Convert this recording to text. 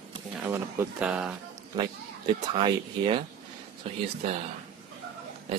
Yeah, I want to put the tie it here. So here's the, let's